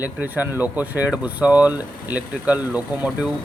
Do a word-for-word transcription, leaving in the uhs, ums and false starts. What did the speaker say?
Electrician, loco shed, Bhusawal, electrical, locomotive.